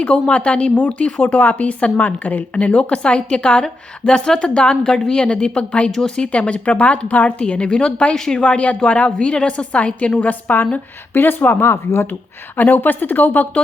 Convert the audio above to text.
ગૌમાતાની મૂર્તિ ફોટો આપી સન્માન કરેલ અને લોક સાહિત્યકાર દશરથ દાન ગઢવી અને દીપકભાઈ જોશી તેમજ પ્રભાત ભારતી અને વિનોદભાઈ શિરવાડિયા દ્વારા વીરરસ સાહિત્યનું રસપાન પીરસવામાં આવ્યું હતું અને ઉપસ્થિત ગૌભક્તો.